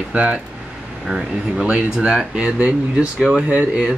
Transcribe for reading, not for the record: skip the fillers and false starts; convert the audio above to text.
Like that, or anything related to that, and then you just go ahead and